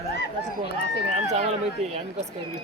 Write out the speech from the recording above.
कसं पोरं असं नाही, आमचं आम्हाला माहिती आहे आम्ही कसं करू.